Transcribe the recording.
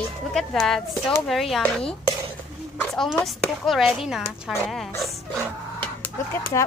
Look at that. So very yummy. It's almost cooked already na. Chares. Look at that.